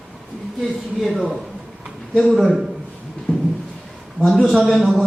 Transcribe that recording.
일제 시기에도 대구를 만주사변 혹은